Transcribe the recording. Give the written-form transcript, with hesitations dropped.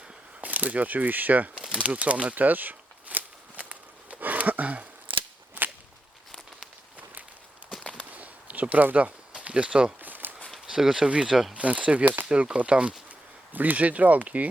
Będzie oczywiście wrzucone też. Co prawda jest to, z tego co widzę, ten syf jest tylko tam bliżej drogi.